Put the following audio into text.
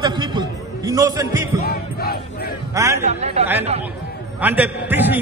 The people, innocent people, and the.